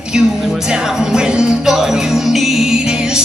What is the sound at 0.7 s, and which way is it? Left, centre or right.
Music, centre.